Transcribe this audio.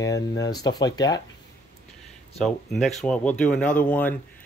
And stuff like that. So next one, we'll do another one.